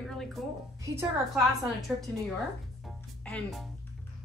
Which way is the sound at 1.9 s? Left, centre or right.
Centre.